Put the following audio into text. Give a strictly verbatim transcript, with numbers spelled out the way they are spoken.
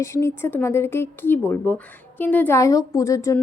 বেশি নিচ্ছে তোমাদেরকে কি বলবো, কিন্তু যাই হোক পুজোর জন্য।